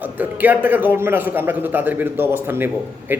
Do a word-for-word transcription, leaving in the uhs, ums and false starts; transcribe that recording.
Caretaker government আসুক, আমরা কিন্তু তাদের বিরুদ্ধে অবস্থান নেব।